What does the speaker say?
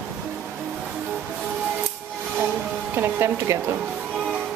And connect them together.